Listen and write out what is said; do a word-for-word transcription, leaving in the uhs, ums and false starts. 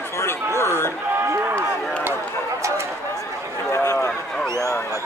Incarnate Word. Yes, yeah. Yeah. Oh, yeah. Like.